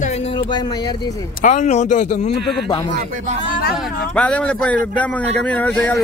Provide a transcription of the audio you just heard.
No se lo va a desmayar, dice. Ah, no, entonces no nos preocupamos. Va, démosle pues, veamos en el camino a ver si hay algo.